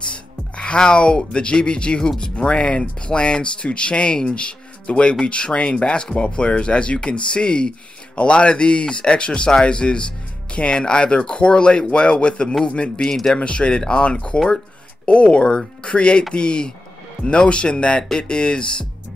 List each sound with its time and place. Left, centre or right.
0.1 s speech: left
13.0 s speech: centre
13.3 s speech: left